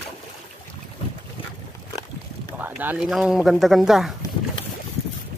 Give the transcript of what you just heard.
Makadali ng maganda-ganda.